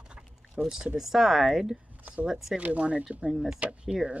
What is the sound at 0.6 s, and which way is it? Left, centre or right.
Speech, centre.